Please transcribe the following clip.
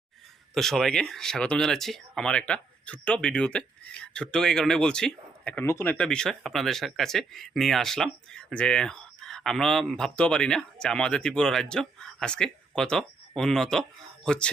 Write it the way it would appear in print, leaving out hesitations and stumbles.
তো সবাইকে স্বাগতম জানাচ্ছি আমার একটা ছোট্ট ভিডিওতে। ছোট্ট এই কারণে বলছি, একটা নতুন একটা বিষয় আপনাদের কাছে নিয়ে আসলাম যে আমরা ভাবতেও পারি না যে আমাদের ত্রিপুরা রাজ্য আজকে কত উন্নত হচ্ছে।